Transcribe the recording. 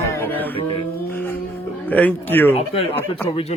Thank you. আপনার ছবির জন্য।